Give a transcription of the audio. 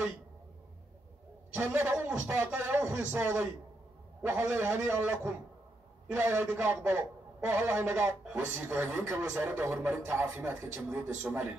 Jannada u mushtaaqay ee u xiisooday, waxaan leeyahay hanii'an lakum, Ilaahay ha idinka aqbalo oo Allah inaga. Wasiir ku-xigeenka Wasaaradda Horumarinta Caafimaadka Jamhuuriyadda Somaliland.